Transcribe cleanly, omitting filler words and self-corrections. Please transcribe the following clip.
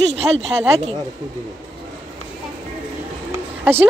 جوج بحال بحال هاكي. اجي.